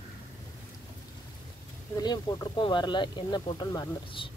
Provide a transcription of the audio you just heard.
இதுலேயும் போட்டிருக்கோம், வரல. என்ன போட்டோன்னு மறந்துடுச்சு.